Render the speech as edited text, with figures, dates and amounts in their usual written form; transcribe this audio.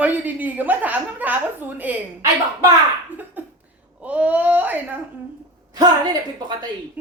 อยู่ดีๆก็มาถามคำถามว่าศูนย์เอง ไอ้บอกบ้า โอ้ยนะ เธอนี่แหละผิดปกติ